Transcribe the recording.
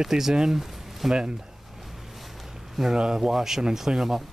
Get these in, and then I'm going to wash them and clean them up.